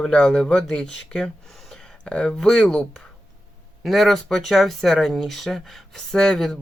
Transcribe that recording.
Водички. Вилуп не розпочався раніше, все.